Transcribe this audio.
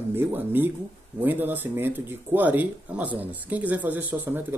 Meu amigo Wendel Nascimento de Coari, Amazonas. Quem quiser fazer seu orçamento,